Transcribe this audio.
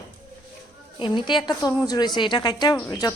এমনিতেই একটা তরমুজ রয়েছে, এটা কাইটটা যত।